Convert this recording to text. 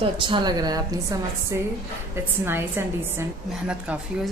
तो अच्छा लग रहा है अपनी समझ से, it's nice and decent. मेहनत काफ़ी हो।